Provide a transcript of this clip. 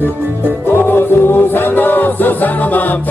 O Zuzanno, Zuzanno, mam.